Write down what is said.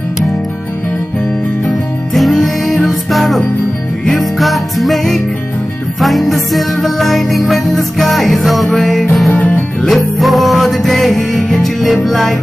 Tell me, little sparrow, you've got to make to find the silver lining when the sky is all gray. You live for the day, yet you live like